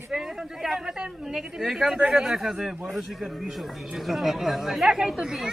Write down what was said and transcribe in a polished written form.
এখন যদি আপনাদের নেগেটিভ এইখান থেকে দেখা যায় বড় শিকার 20 অফিস, লেখাই তো 20।